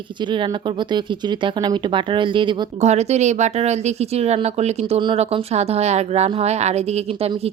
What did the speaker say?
খিচুড়ি রান্না করবো। তো এই খিচুড়িতে এখন আমি একটু বাটার অয়েল দিয়ে দিব। ঘরে তৈরি এই বাটার অয়েল দিয়ে খিচুড়ি রান্না করলে কিন্তু অন্যরকম স্বাদ হয় আর গ্রান হয়। আর এদিকে কিন্তু আমি